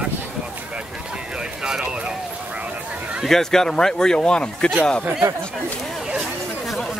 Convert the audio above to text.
You guys got them right where you want them. Good job.